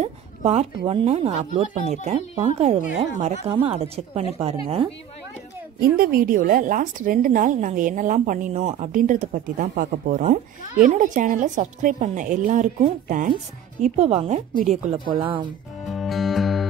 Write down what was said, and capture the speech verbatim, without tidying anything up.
Part ஒன்னாக நான் upload பண்ணியிருக்கேன். பார்க்காதவங்க மறக்காமல் அதை செக் பண்ணி பாருங்கள். இந்த வீடியோவில் லாஸ்ட் ரெண்டு நாள் நாங்கள் என்னெல்லாம் பண்ணினோம் அப்படின்றத பற்றி தான் பார்க்க போகிறோம். என்னோட சேனலை சப்ஸ்கிரைப் பண்ண எல்லாருக்கும் thanks. இப்போ வாங்க வீடியோக்குள்ளே போகலாம்.